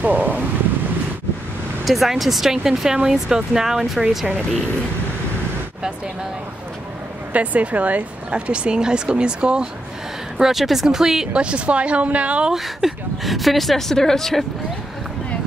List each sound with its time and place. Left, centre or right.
0.0 s speech: right
1.9 s speech: centre
7.3 s speech: right
10.3 s speech: centre
11.3 s speech: right
12.5 s speech: centre